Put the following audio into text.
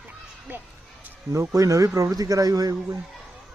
બે. કોઈ નવી પ્રવૃત્તિ કરાવી હોય એવું કોઈ?